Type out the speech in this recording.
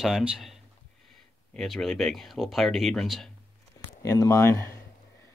Times it's really big. Little pyritohedrons in the mine.